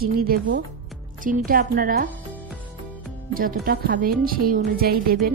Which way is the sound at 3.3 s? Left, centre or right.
Right.